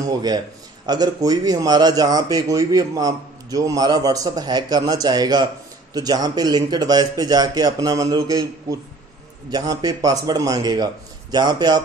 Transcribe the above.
हो गया है। अगर कोई भी हमारा जहाँ पे कोई भी जो हमारा व्हाट्सअप हैक करना चाहेगा तो जहाँ पे लिंक डिवाइस पे जाके अपना मतलब कि जहाँ पे पासवर्ड मांगेगा, जहाँ पे आप।